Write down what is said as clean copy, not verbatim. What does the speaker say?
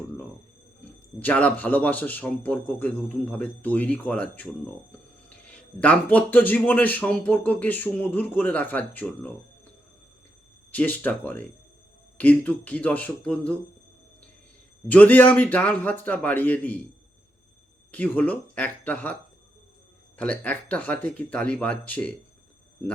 জন্য, যারা ভালোবাসার সম্পর্ককে নতুনভাবে তৈরি করার জন্য, দাম্পত্য জীবনের সম্পর্ককে সুমধুর করে রাখার জন্য চেষ্টা করে। কিন্তু কি দর্শক বন্ধু, যদি আমি ডান হাতটা বাড়িয়ে দিই, কি হলো? একটা হাত, তাহলে একটা হাতে কি তালি বাজছে? না।